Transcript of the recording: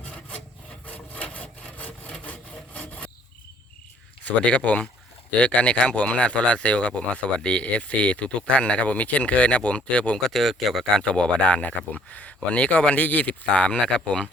สวัสดีครับผม เจอกันในครั้งผมอำนาจโซลาร์เซลล์ครับผมมาสวัสดี FC ทุกๆท่านนะครับผมมีเช่นเคยนะผมเจอผมก็เจอเกี่ยวกับการเจาะบ่อบาดาลนะครับผมวันนี้ก็วันที่ 23 นะครับผม